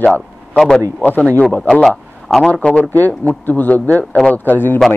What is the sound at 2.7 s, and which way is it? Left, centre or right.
Speech, left.